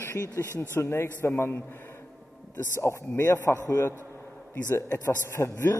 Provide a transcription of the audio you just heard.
Unterschiedlichen zunächst, wenn man das auch mehrfach hört, diese etwas verwirrenden.